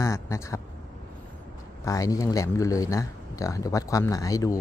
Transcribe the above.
ากๆนะครับ ปลายนี่ยังแหลมอยู่เลยนะเดี๋ยววัดความหนาให้ดู